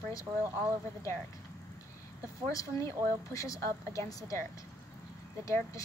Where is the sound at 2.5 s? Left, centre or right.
Left.